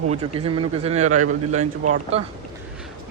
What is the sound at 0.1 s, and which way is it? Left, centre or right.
Speech, centre.